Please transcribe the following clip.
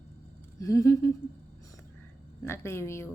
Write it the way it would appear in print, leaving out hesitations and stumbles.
นักรีวิว